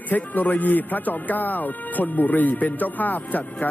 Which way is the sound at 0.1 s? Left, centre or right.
Left.